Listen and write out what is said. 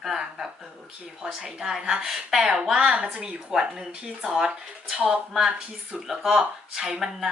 ลางๆแบบโอเคพอใช้ได้นะคะแต่ว่ามันจะมีอยู่ขวดหนึ่งที่จอร์จชอบมากที่สุดแล้วก็ใช้มัน